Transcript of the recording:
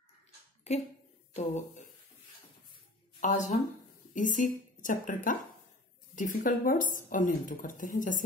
Okay, तो आज हम इसी चैप्टर का डिफिकल्ट वर्ड्स और नेम टू करते हैं। जैसे।